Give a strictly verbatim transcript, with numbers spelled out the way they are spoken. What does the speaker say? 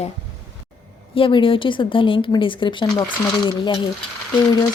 या व्हिडिओची सुद्धा लिंक मी डिस्क्रिप्शन बॉक्समध्ये दिलेली आहे. ते व्हिडिओ.